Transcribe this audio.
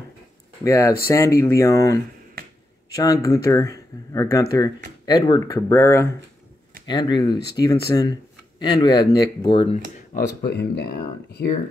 We have Sandy Leon, Sean Guenther, Edward Cabrera, Andrew Stevenson, and we have Nick Gordon. I'll also put him down here.